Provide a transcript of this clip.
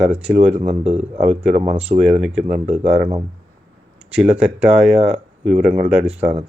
കരച്ചിൽ വരുന്നുണ്ട്, ആ വ്യക്തിയുടെ മനസ്സ് വേദനിക്കുന്നുണ്ട്. കാരണം ചില തെറ്റായ വിവരങ്ങളുടെ അടിസ്ഥാനത്തിൽ.